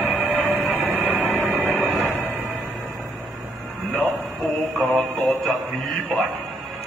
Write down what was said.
ณ โอกาสต่อจากนี้ไป